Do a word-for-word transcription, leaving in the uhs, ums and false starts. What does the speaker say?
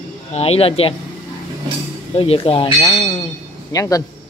À, ấy lên cho em. Cứ việc là nhắn nhắn tin.